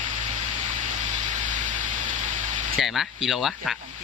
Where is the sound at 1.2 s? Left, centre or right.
Right.